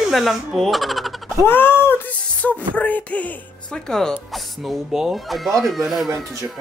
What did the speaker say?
Na lang po. Wow, this is so pretty. It's like a snowball. I bought it when I went to Japan.